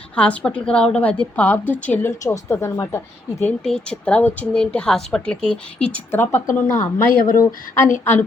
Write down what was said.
హాస్పిటల్కి రావడం అది పార్థు చెల్లెలు చూస్తుంది అనమాట. ఇదేంటి చిత్ర వచ్చిందేంటి హాస్పిటల్కి, ఈ చిత్ర పక్కన ఉన్న అమ్మాయి ఎవరు అని.